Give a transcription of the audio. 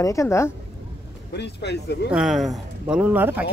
Ekanda. Birinchi pozitsiya bu. Ha, balonlari.